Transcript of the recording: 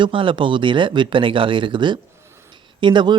திருமால பகுதியில் விற்பனைக்காக இருக்குது. இந்த வீடு.